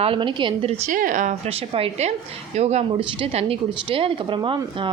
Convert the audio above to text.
4 மணிக்கு எந்திரிச்சு ஃப்ரெஷ்அப் ஆகிட்டு யோகா முடிச்சுட்டு தண்ணி குடிச்சிட்டு அதுக்கப்புறமா.